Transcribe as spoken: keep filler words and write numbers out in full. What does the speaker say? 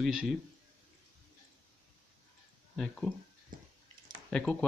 Di sì. Ecco. Ecco qua.